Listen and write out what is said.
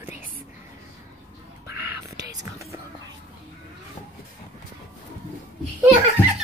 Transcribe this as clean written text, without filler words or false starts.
This. But I have to, it's for the vlog, right?